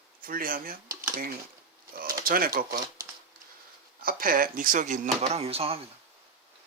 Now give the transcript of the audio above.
분리하면 전에 것과 앞에 믹서기 있는 거랑 유사합니다.